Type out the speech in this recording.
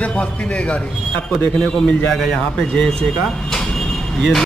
फंसती नहीं गाड़ी। आपको देखने को मिल जाएगा यहाँ पे JSA का ये।